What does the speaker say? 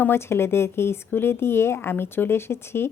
সময় ছেলেদেরকে স্কুলে দিয়ে আমি চলে এসেছি।